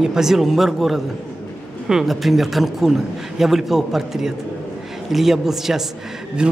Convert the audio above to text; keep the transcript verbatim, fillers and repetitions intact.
Мне позировал мэр города, хм. например, Канкуна. Я вылепил портрет. Или я был сейчас в